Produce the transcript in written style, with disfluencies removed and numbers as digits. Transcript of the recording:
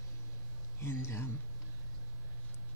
And